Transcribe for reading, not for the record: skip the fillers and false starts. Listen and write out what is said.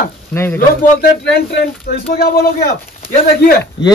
नहीं, लोग बोलते हैं ट्रेंड ट्रेंड, तो इसको क्या बोलोगे आप? ये देखिए।